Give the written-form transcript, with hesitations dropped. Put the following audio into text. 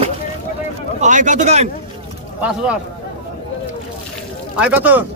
আয় কত গান? 5000। আয় কত?